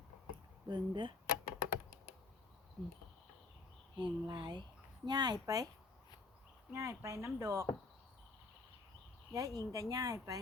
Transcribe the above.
เบิ่งเด้อ แห้งหลาย ย้ายไป ย้ายไปนำดอก ยายอิงก็ย้ายไป